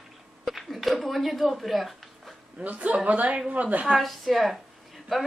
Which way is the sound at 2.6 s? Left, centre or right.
Right.